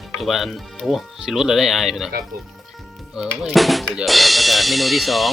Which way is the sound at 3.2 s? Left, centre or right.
Right.